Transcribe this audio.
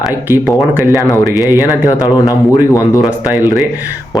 ಆಕಿ ಪವನ್ ಕಲ್ಯಾಣ್ ಅವರಿಗೆ ಏನಂತ ಹೇಳ್ತಾಳು, ನಮ್ಮ ಊರಿಗೆ ಒಂದು ರಸ್ತಾ ಇಲ್ರಿ.